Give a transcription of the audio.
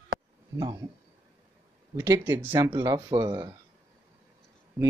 Now we take the example of